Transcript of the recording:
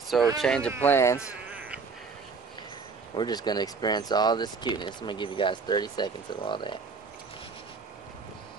So change of plans. We're just going to experience all this cuteness. I'm going to give you guys 30 seconds of all that.